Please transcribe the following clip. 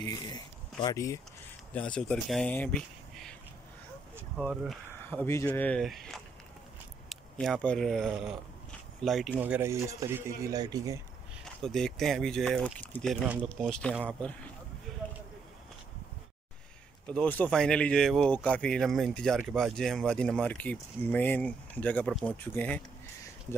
पहाड़ी है जहाँ से उतर के आए हैं अभी। और अभी जो है यहाँ पर लाइटिंग वगैरह ये इस तरीके की लाइटिंग है। तो देखते हैं अभी जो है वो कितनी देर में हम लोग पहुँचते हैं वहाँ पर। तो दोस्तों फाइनली जो है वो काफ़ी लंबे इंतज़ार के बाद जो है हम वादी नमार की मेन जगह पर पहुँच चुके हैं।